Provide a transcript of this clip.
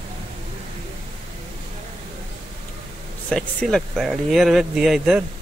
Sexy लगता है गाड़ी। एयर बैग दिया इधर।